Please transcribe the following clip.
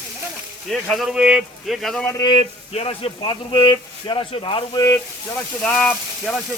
1000 रुपये, 1000 रे, 1305 रुपये, 1310 रुपये, 1310, 1300.